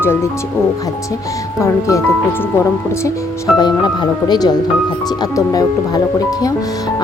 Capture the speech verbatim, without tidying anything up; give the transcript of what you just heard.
জল দিচ্ছি, ও খাচ্ছে, কারণ কি এত প্রচুর গরম পড়েছে, সবাই আমরা ভালো করে জল ঢল খাচ্ছি। আর তোমরাও একটু ভালো করে খেও।